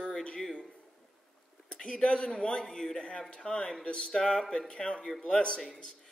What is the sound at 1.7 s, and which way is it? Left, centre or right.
Speech, left.